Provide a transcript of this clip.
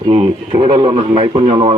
ఈ క్రీడల్లో ఉన్న నైపుణ్యం ఉన్న.